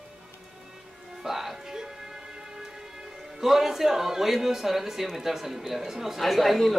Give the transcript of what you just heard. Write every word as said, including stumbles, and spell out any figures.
Fuck. ¿Cómo habrán sido? O, o ellos mismos habrán decidido meterse al pilar. Eso me gustaría saber. Alguien lo